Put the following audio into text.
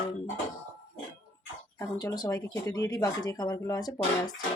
এখন চলো সবাইকে খেতে দিয়ে দিই, বাকি যে খাবারগুলো আছে পরে আসছে।